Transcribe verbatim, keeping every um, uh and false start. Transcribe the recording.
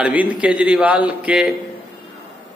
अरविंद केजरीवाल के।